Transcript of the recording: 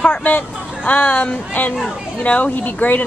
Apartment, and you know, he'd be great in